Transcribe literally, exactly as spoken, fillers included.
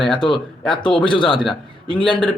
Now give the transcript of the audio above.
এত এত অভিযোগ জানাতি না। ইংল্যান্ডের।